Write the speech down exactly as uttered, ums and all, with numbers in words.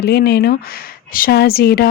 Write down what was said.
నేను షాజీరా.